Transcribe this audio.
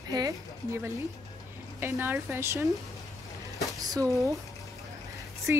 है ये वाली NR fashion. So see.